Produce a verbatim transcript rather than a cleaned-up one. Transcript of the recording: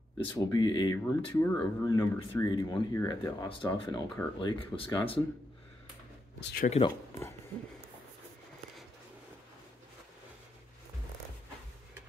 This will be a room tour of room number three eighty-one here at the Osthoff in Elkhart Lake, Wisconsin. Let's check it out.